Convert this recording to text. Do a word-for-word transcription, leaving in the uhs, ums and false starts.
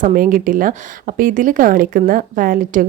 സമയം കിട്ടില്ല. അപ്പോൾ ഇതിൽ കാണിക്കുന്ന വാലറ്റ്.